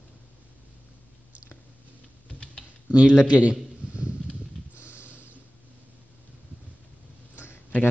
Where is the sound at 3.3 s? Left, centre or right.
Right.